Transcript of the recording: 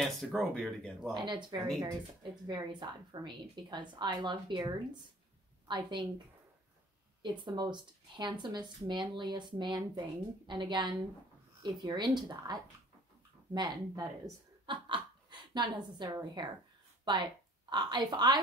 To grow a beard again. Well, and it's very, very, it's very sad for me because I love beards. I think it's the most handsomest, manliest man thing. And again, if you're into that, men, that is, not necessarily hair, but if I